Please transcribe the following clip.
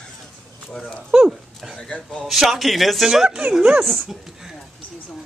Woo. Shocking, isn't it? Shocking, yes.